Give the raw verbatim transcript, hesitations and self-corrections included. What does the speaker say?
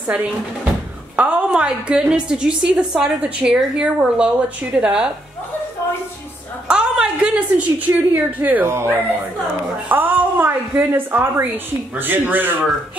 Setting. Oh my goodness, did you see the side of the chair here where Lola chewed it up? Lola's always chews stuff. Oh my goodness, and she chewed here too. Oh my gosh. Oh my goodness, Aubrey, she We're getting rid of her.